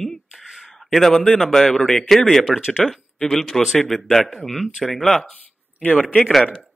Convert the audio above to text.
இதை வந்து நம்ம இவருடைய கேள்வியை படிச்சுட்டு we will proceed with that. சரிங்களா? இங்க இவர் கேட்கிறார்.